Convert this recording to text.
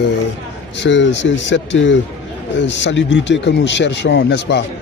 Cette salubrité que nous cherchons, n'est-ce pas?